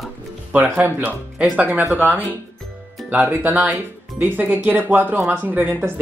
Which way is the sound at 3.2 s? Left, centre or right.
Right.